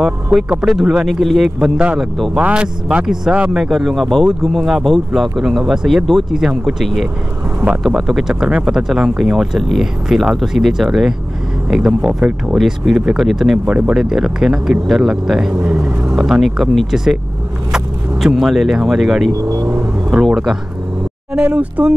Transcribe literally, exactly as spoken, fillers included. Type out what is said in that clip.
और कोई कपड़े धुलवाने के लिए एक बंदा रख दो, बस बाकी सब मैं कर लूँगा। बहुत घूमूंगा, बहुत ब्लॉग करूँगा, बस ये दो चीज़ें हमको चाहिए। बातों बातों के चक्कर में पता चला हम कहीं और चल लिए। फ़िलहाल तो सीधे चल रहे एकदम परफेक्ट। और ये स्पीड ब्रेकर इतने बड़े बड़े दे रखे हैं ना कि डर लगता है, पता नहीं कब नीचे से चुम्मा ले ले हमारी गाड़ी रोड का।